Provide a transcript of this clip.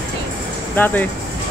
Dati.